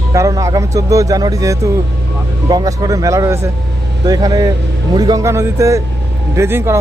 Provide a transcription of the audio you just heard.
কারণ আগামী 14 জানুয়ারি যেহেতু গঙ্গাসাগরের মেলা রয়েছে, তো এখানে মুড়িগঙ্গা নদীতে ড্রেজিং করা।